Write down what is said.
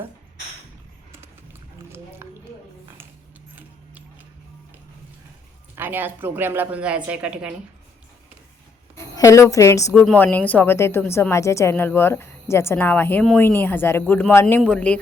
आणि आज प्रोग्रॅमला पण जायचं आहे एका ठिकाणी. Hello friends, good morning. स्वागत आहे तुमचं माझ्या चॅनलवर, ज्याचं नाव आहे मोहिनी हजारे. गुड मॉर्निंग बोलली.